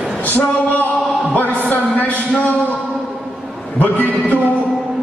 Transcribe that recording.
Sarawak Barisan Nasional begitu.